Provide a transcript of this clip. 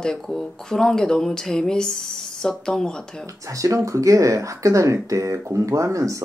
되고 그런 게 너무 재밌었던 것 같아요. 사실은 그게 학교 다닐 때 공부하면서.